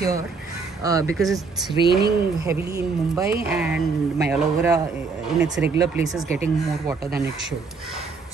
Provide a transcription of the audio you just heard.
Here, because it's raining heavily in Mumbai and my aloe vera in its regular place is getting more water than it should.